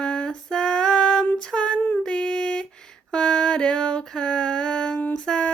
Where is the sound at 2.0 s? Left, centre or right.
Centre.